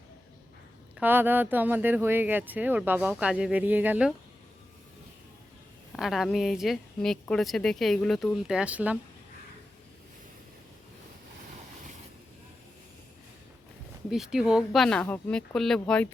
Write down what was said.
খাওয়া দাওয়া তো আমাদের হয়ে গেছে, ওর বাবাও কাজে বেরিয়ে গেল, আর আমি এই যে মেঘ করেছে দেখে এইগুলো তুলতে আসলাম। বৃষ্টি হোক বা না হোক, মেঘ করলে ভয়।